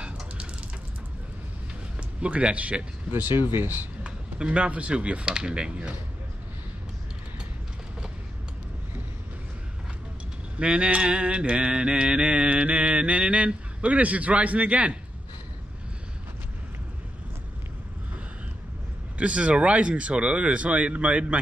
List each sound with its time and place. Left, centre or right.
2.0 s speech: right
3.1 s speech: right
4.0 s speech: right
10.6 s mantra: right
19.1 s mantra: right